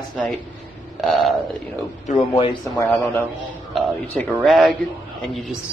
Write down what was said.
Night, threw them away somewhere, I don't know. You take a rag and you just